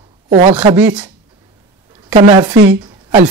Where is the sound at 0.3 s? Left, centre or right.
Right.